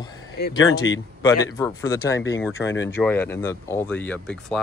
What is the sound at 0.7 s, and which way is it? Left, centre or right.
Speech, left.